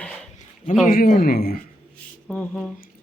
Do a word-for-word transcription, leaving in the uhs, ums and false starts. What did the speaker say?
Воно ж воно. Угу.